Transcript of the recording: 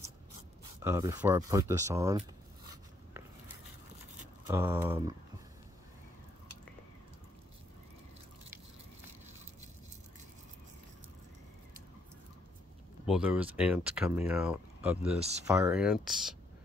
Before I put this on. Well, there was ants coming out of this, fire ants.